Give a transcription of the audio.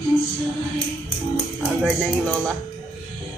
Haggard na yung lola.